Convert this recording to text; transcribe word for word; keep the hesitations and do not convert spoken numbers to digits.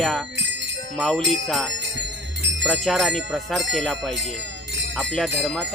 या माऊलीचा प्रचार आणि प्रसार केला पाहिजे. आपल्या धर्माचा.